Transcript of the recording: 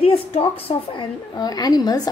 Various stocks of animals.